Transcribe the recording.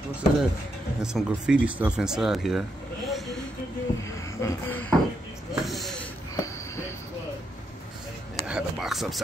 What's that? There's some graffiti stuff inside here. Yeah, I had the box upside.